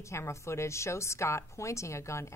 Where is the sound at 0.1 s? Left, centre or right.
Left.